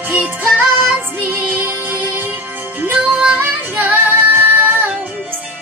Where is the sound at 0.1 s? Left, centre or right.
Right.